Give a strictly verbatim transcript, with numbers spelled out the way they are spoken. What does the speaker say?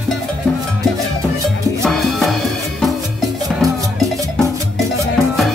(no speech)